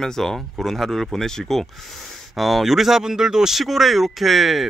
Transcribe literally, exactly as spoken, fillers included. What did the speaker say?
하면서 그런 하루를 보내시고, 어, 요리사분들도 시골에 이렇게.